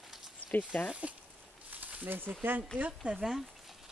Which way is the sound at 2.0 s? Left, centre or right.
Right.